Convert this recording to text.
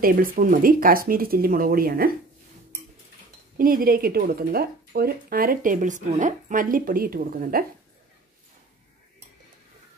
Table spoon മതി. Kashmiri chilli മുളക് പൊടിയാണ്. ഇനി ഇതിലേക്ക് ഇട്ട് കൊടുക്കുന്നത് ഒരു 1/2 ടേബിൾ സ്പൂണ് മല്ലിപ്പൊടി ഇട്ട് കൊടുക്കുന്നുണ്ട്.